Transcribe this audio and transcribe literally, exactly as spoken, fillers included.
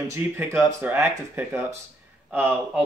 M G pickups, they're active pickups. Uh, I'll